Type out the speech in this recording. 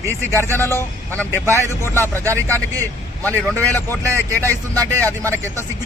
BC గర్జనలో మనం 75 కోట్ల ప్రజానీకానికి మళ్ళీ 2000 కోట్లే కేటాయిస్తుందంటే అది మనకి ఎంత సిగ్గు.